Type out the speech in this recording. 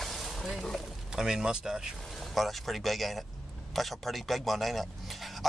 Wait. I mean mustache. But that's pretty big, ain't it? That's a pretty big one, ain't it?